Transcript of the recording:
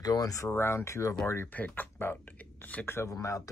Going for round two, I've already picked about 6 of them out.